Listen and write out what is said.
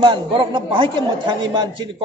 Man, borokno bahai khe mwthangwi man chini.